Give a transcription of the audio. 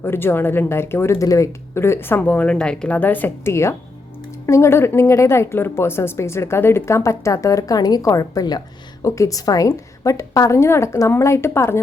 ഒരു ജേണൽ ഉണ്ടായിരിക്കും, ഒരു ഇതിൽ ഒരു സംഭവങ്ങളുണ്ടായിരിക്കില്ല, അത് സെറ്റ് ചെയ്യുക. നിങ്ങളുടേതായിട്ടുള്ളൊരു പേഴ്സണൽ സ്പേസ് എടുക്കുക. അത് എടുക്കാൻ പറ്റാത്തവർക്കാണെങ്കിൽ കുഴപ്പമില്ല, okay, it's fine. But നമ്മളായിട്ട് പറഞ്ഞ്.